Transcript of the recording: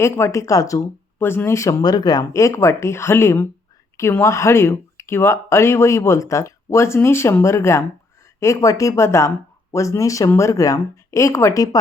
1 वाटी काजू वजनी 100 ग्रॅम, 1 वाटी हलीम किंवा हळीव किंवा अळीवही बोलतात, वजनी 100 ग्रॅम, 1 वाटी बदाम वजनी 100 ग्रॅम, 1 वाटी.